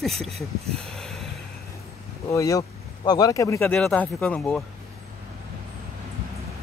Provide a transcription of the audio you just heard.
Oi, eu... Agora que a brincadeira tava ficando boa.